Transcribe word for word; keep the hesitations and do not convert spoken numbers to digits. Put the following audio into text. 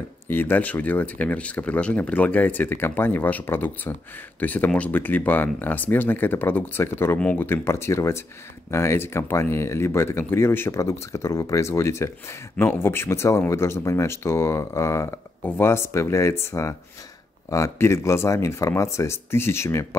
И дальше вы делаете коммерческое предложение, предлагаете этой компании вашу продукцию. То есть это может быть либо смежная какая-то продукция, которую могут импортировать эти компании, либо это конкурирующая продукция, которую вы производите. Но в общем и целом вы должны понимать, что у вас появляется перед глазами информация с тысячами.